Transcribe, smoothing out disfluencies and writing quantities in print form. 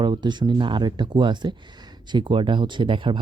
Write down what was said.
পরবর্তী শুনি না আরও একটা কুয়া আছে, সেই কুয়াটা হচ্ছে দেখার।